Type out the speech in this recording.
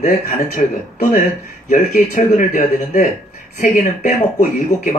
가는 철근 또는 10개의 철근을 대야 되는데 3개는 빼먹고 7개만.